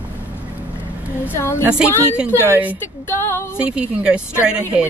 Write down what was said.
There's only one place to go. Now see if you can go. See if you can go straight ahead.